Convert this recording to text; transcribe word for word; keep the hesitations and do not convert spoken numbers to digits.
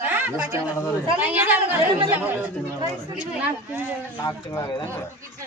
ನಾಲ್ಕು ತಿಂಗಳಾಗಿದೆ.